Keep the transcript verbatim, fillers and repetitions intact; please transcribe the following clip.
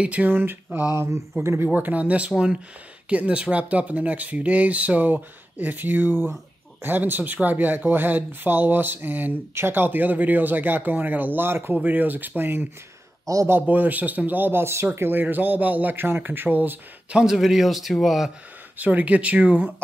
Stay tuned. Um, we're gonna be working on this one, getting this wrapped up in the next few days. So if you haven't subscribed yet, go ahead, follow us, and check out the other videos I got going. I got a lot of cool videos explaining all about boiler systems, all about circulators, all about electronic controls, tons of videos to uh, sort of get you